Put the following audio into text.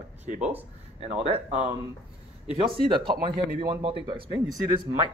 cables and all that. If you all see the top one here, maybe one more thing to explain. You see this mic